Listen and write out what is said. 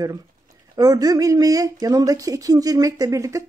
Ördüğüm ilmeği yanındaki ikinci ilmekle birlikte